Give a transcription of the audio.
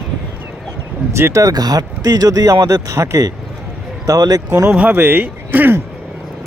যেটার ঘাটতি যদি আমাদের থাকে তাহলে কোনোভাবেই।